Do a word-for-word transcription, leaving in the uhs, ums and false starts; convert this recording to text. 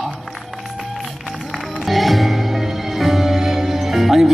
아니.